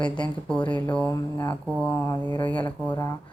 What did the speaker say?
బెద్దంకి పూరీలు, నాకు రొయ్యల కూర.